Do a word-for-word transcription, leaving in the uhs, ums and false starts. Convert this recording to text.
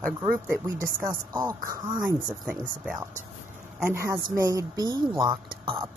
A group that we discuss all kinds of things about, and has made being locked up.